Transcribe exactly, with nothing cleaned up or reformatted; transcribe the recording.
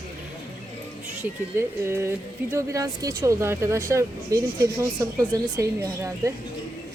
Şu şekilde. Ee, video biraz geç oldu arkadaşlar. Benim telefon salı pazarını sevmiyor herhalde.